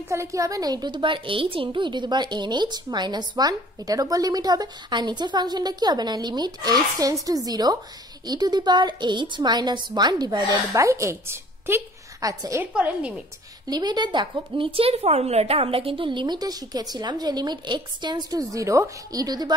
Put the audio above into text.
তাহলে কি হবে না, e to the power h into e to the power n h minus one, এটার ওপর লিমিট হবে। আর নিচের ফাংশনটা কি হবে না, limit h tends to zero e to the power h minus one divided by h, ঠিক? আচ্ছা, এরপরে লিমিট। লিমিটের দেখো, নিচের ফর্মুলাটা আমরা কিন্তু লিমিটে শিখেছিলাম যে limit x tends to zero e to the power